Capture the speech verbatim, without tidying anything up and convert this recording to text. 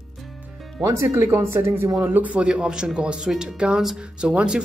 Once you click on settings, you want to look for the option called switch accounts. So once you